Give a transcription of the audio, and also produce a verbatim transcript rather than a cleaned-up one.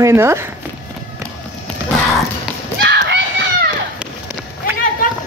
Renan? Não, Renan! Renan, tá...